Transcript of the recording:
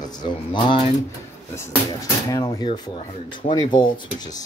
Its own line. This is the extra panel here for 120 volts, which is